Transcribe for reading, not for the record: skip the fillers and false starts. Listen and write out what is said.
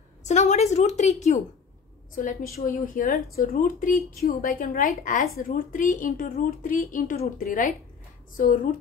So now what is root 3 cube? So let me show you here. So root 3 cube I can write as root 3 into root 3 into root 3, right? So root